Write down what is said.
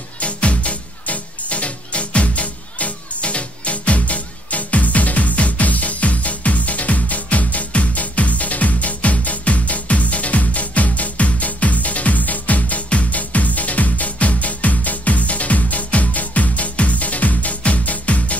(no speech)